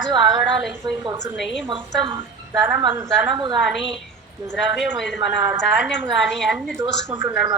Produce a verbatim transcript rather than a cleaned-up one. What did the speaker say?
ఆగడాలు ఎక్కువైపోతున్నాయి. మొత్తం ధనం ధనము కానీ ద్రవ్యం ఇది మన ధాన్యం కానీ అన్ని దోసుకుంటున్నాడు.